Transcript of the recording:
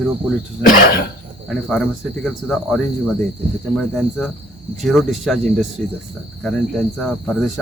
Zero pollution आणि फार्मास्युटिकलसुद्धा ऑरेंजमध्ये येते. त्याच्यामुळे त्यांचं zero discharge industries असतात, कारण त्यांचा परदेशा.